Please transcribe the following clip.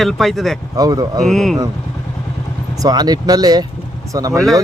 Help ಆಯ್ತದೆ. ಹೌದು ಹೌದು. ಸೊ ಆ ನಿಟ್ಟಿನಲ್ಲಿ ಸೊ ನಮ್ಮ.